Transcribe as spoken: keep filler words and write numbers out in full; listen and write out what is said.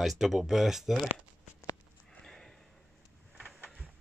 Nice double burst there.